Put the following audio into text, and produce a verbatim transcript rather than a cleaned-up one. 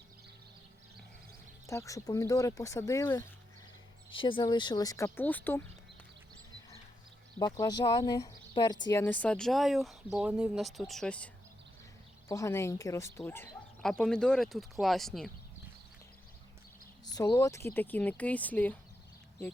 Так що помідори посадили, ще залишилось капусту, баклажани. Перці я не саджаю, бо вони в нас тут щось поганенькі ростуть. А помідори тут класні. Солодкі, такі не кислі.